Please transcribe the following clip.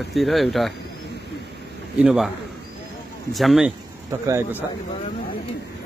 तिर एउटा इनोभा झ्याम्मै टक्राएको छ।